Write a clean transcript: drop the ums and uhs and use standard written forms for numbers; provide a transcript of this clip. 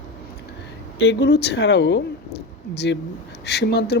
এগুলো ছাড়াও যে সীমান্তের।